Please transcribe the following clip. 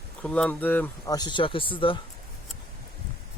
Kullandığım aşı çakısı da.